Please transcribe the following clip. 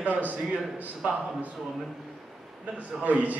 到11月18号的时候，我们那个时候已经。